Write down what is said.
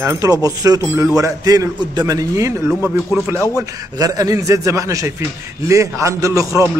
يعني انتوا لو بصيتم للورقتين القدامانيين اللي هم بيكونوا في الأول غرقانين زيت زي ما إحنا شايفين. ليه؟ عند الاخرام.